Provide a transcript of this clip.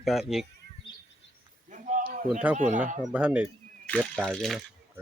ก็อีก พู้นทางพู้นเนาะ บ่ทันได้เก็บตากอยู่เนาะ